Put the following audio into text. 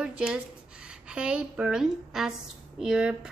Just hey burn as your.